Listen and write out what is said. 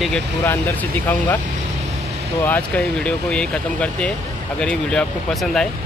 Gate पूरा अंदर से दिखाऊंगा। तो आज का ये वीडियो को यही ख़त्म करते हैं। अगर ये वीडियो आपको पसंद आए।